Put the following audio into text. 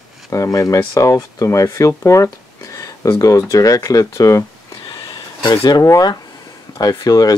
I made myself to my fill port. This goes directly to reservoir. I fill